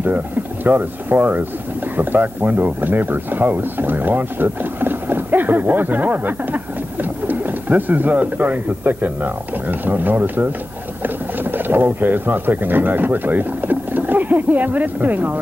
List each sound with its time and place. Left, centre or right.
0.7 s speech: right
11.5 s speech: right